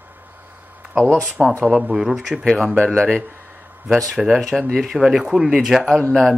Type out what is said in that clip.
Allah Subhanahu taala buyurur ki, peyğəmbərləri vəsf edərkən deyir ki, və likulli cəalna.